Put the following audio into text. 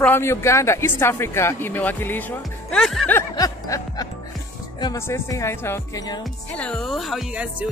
From Uganda, East Africa imewakilishwa. Say hi to our Kenyans. Hello, how are you guys doing?